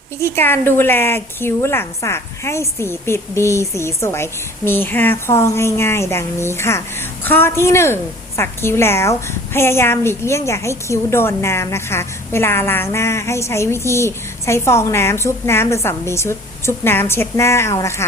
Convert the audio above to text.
วิธีการดูแลคิ้วหลังสักให้สีติดดีสีสวยมี 5 ข้อง่ายๆ ดังนี้ค่ะ ข้อที่ 1 สักคิ้วแล้ว พยายามหลีกเลี่ยงอย่าให้คิ้วโดนน้ำนะคะ เวลาล้างหน้าให้ใช้วิธีใช้ฟองน้ำชุบน้ำหรือสำลีชุบน้ำเช็ดหน้าเอานะคะ